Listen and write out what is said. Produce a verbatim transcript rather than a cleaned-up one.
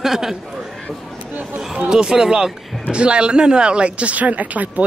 Do it for the vlog. Just like, no, no, no, like just try and act like boys.